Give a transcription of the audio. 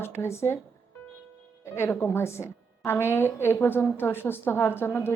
কষ্ট হয়েছে, এরকম হয়েছে। আমি এই পর্যন্ত সুস্থ হওয়ার জন্য।